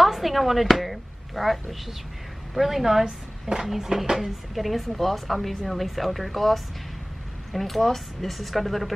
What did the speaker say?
Last thing I want to do, right, which is really nice and easy, is getting some gloss. I'm using the Lisa Eldridge gloss. Any gloss. This has got a little bit